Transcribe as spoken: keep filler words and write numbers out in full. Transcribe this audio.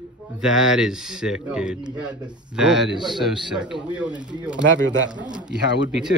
That is sick, dude. That is so sick. I'm happy with that. Yeah, I would be too.